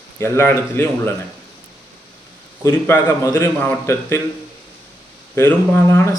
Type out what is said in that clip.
எல்லா இடத்துலையும் உள்ளன. குறிப்பாக மதுரை மாவட்டத்தில் பெரும்பாலான.